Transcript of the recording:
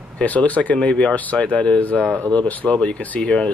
Okay, so it looks like it may be our site that is a little bit slow, but you can see here under